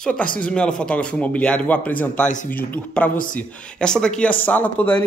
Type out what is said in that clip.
Sou Tarcísio Melo, fotógrafo imobiliário, e vou apresentar esse vídeo tour para você. Essa daqui é a sala toda ela.